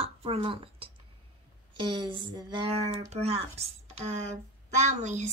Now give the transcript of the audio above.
For a moment. Is there perhaps a family